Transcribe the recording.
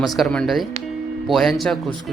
नमस्कार मंडळी, पोह्यांच्या.